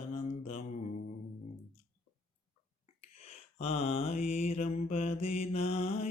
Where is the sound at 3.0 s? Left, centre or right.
Left.